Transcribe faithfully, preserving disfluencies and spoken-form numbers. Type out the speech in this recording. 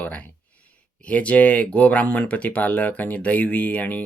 आहे. हे जे गोब्राह्मण प्रतिपालक आणि दैवी आणि.